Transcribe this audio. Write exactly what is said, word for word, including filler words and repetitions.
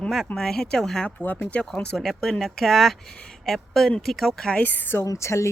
มากมายให้เจ้าหาผัวเป็นเจ้าของสวนแอปเปิลนะคะ แอปเปิลที่เขาขายส่งเฉลี่ย